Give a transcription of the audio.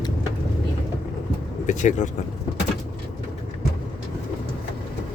ไปเช็ครถก่อน